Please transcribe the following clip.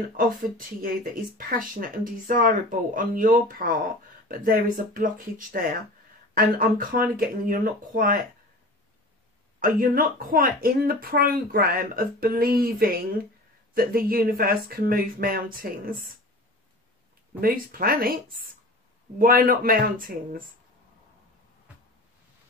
Offered to you that is passionate and desirable on your part, but there is a blockage there. And I'm kind of getting you're not quite in the program of believing that the universe can move mountains. Moves planets. Why not mountains?